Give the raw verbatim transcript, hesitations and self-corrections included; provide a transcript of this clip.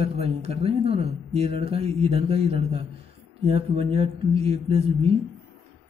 कर रहे हैं कर रहे हैं दोनों, ये लड़का ये लड़का ये लड़का। यहाँ पे बन जाएगा to A plus B.